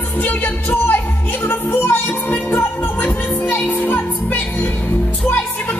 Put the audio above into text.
Steal your joy even before it's begun, but with mistakes once bitten, twice you.